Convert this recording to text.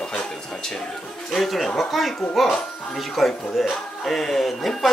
流行ってるんですかね、チェーンで。若い子が短い子で、年配。